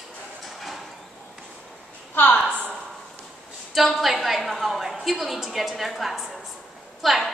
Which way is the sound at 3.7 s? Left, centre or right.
Centre.